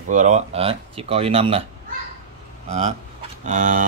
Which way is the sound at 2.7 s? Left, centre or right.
Right.